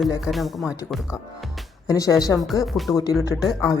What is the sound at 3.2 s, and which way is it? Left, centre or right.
Speech, centre.